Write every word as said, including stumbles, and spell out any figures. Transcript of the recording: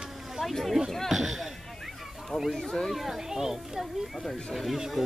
What did you say? Oh, I thought you said.